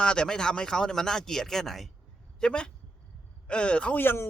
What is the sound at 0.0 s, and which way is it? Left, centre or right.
Speech, centre.